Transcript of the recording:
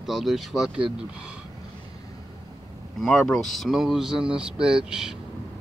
Though. There's fucking Marlboro Smooths in this bitch.